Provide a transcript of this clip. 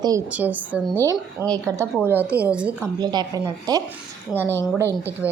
ఇచ్చేస్తుంది. ఇంకా ఇక్కడితో పూజ అయితే ఈరోజు కంప్లీట్ అయిపోయినట్టే. ఇంకా నేను కూడా ఇంటికి.